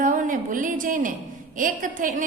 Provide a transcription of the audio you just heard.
ભાવને ભૂલી જઈને એક થઈને.